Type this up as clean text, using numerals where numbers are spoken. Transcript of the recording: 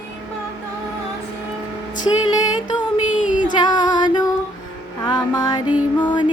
ছিলে তুমি জানো আমারই মনে।